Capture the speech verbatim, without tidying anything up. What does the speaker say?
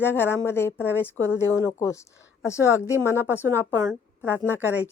घरामध्ये प्रवेश करू देऊ नकोस, असं अगदी मनापासून आपण प्रार्थना करायची.